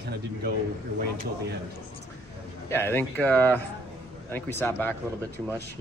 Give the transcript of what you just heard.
Kind of didn't go your way until the end. Yeah, I think we sat back a little bit too much.